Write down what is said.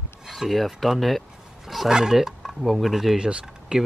So yeah, I've done it, sanded it. What I'm going to do is just give